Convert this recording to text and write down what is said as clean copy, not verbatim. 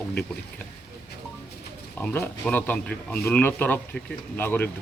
অগ্নি পরীক্ষা। আমরা গণতান্ত্রিক আন্দোলনের তরফ থেকে নাগরিক।